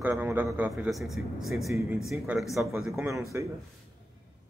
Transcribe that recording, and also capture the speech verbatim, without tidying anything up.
O cara vai mandar com aquela frente da cento e vinte e cinco, cara que sabe fazer, como eu não sei, né?